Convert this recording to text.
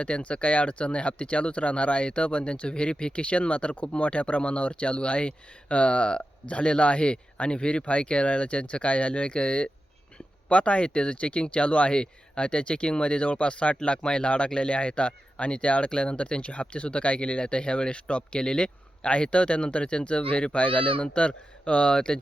त्यांचं काही अडचण नाही, हप्ते चालूच राहणार आहेत. पण त्यांचं व्हेरिफिकेशन मात्र खूप मोठ्या प्रमाणावर चालू आहे, झालेलं आहे. आणि व्हेरीफाय करायला त्यांचं काय झालेलं आहे की पाहत आहे, त्याचं चेकिंग चालू आहे. त्या चेकिंगमध्ये जवळपास 60 लाख महिला अडकलेल्या आहेत आणि त्या अडकल्यानंतर त्यांचे हप्तेसुद्धा काय केलेले आहेत, ह्यावेळेस स्टॉप केलेले आहेत. त्यानंतर त्यांचं व्हेरीफाय झाल्यानंतर त्यांचे.